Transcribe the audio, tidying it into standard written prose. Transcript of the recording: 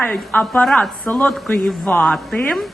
Апарат солодкої вати.